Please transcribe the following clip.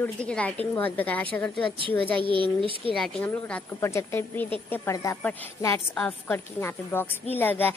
उर्दू की राइटिंग बहुत बेकार, आशा करती हूँ अच्छी हो जाए ये इंग्लिश की राइटिंग। हम लोग रात को प्रोजेक्टर भी देखते हैं पर्दा पर लाइट्स ऑफ करके, यहाँ पे बॉक्स भी लगा है।